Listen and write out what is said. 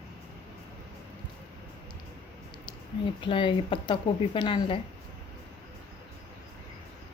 हे पत्ता कोबी पण आणला आहे.